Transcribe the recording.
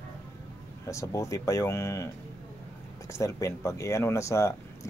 Nasa bote pa yung textile paint. Pag i-ano na sa